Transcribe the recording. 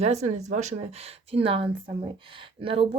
Зв'язаний з вашими фінансами. На роботі.